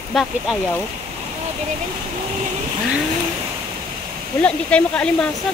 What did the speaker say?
Bakit ayaw? Oh, binibenta siguro yan eh. Ah, wala, hindi tayo makaalimasag.